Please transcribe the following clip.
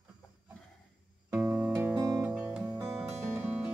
(no speech)